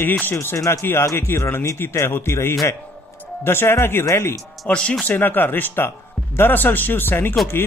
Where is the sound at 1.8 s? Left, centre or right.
Left.